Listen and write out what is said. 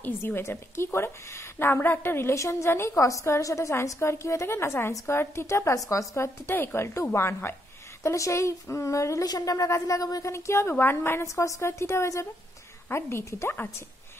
Easy হয়ে যাবে। কি করে না, আমরা একটা রিলেশন জানি, কস স্কোয়ারের সাথে সাইন স্কোয়ার কি হয়ে থাকে না, sine square theta plus cos square theta equal to 1 হয়। তাহলে সেই রিলেশনটা আমরা কাজে লাগাবো। এখানে কি হবে? 1 minus cos square theta হয়ে যাবে, আর ডি থিটা আছে।